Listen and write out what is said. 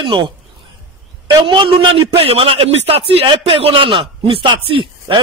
Nọ. Emolu na ni pay ye emwa na, Mister T, ẹ pay igho na na, Mister T, ẹ.